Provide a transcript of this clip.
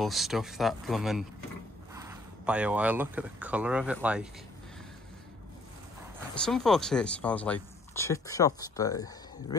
Stuff, that blooming BioOil. Look at the colour of it, like. Some folks say it smells like chip shops, but it